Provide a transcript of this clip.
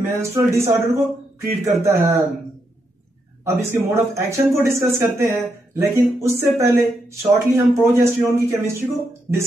Menstrual disorder को treat करता है। अब इसके mode of action को डिस्कस करते हैं, लेकिन उससे पहले शॉर्टली हम प्रोजेस्टेरोन की केमिस्ट्री को।